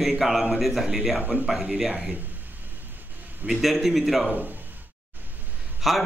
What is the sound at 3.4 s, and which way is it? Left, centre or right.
Speech, centre.